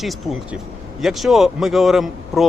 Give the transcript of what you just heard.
6 пунктів. Якщо ми говоримо про